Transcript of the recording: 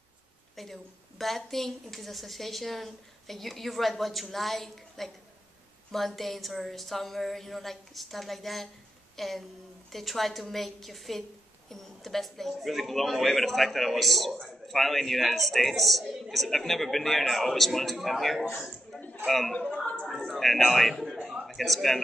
Like the bad thing in this association, like you write what you like mountains or summer, like stuff like that, and they try to make you fit in the best place. Really blown away by the fact that I was finally in the United States, because I've never been here and I always wanted to come here. And now I can spend